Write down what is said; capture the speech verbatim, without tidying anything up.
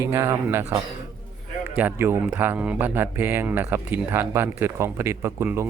งามนะครับ ญาติโยมทางบ้านหาดแพงนะครับถิ่นฐานบ้านเกิดของพระเดชพระคุณหลวง